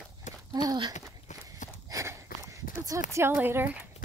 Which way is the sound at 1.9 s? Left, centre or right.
Right.